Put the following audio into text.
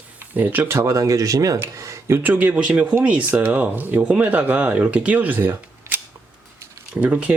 네, 쭉 잡아당겨 주시면 이쪽에 보시면 홈이 있어요. 이 홈에다가 이렇게 끼워 주세요. 이렇게.